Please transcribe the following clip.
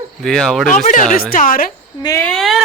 ദേ അവിടെ ഒരു അവിടെ ഒരു സ്റ്റാർ നേരെ.